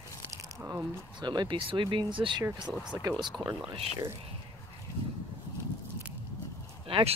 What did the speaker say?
So it might be soybeans this year because it looks like it was corn last year. And actually,